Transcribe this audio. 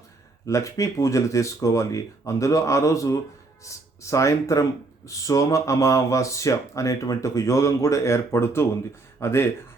లక్ష్మీ పూజలు చేసుకోవాలి. అందులో ఆ రోజు సాయంత్రం సోమ అమావాస్య అనేటువంటి ఒక యోగం కూడా ఏర్పడుతూ ఉంది. అదే.